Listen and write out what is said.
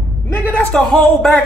Nigga, that's the whole back.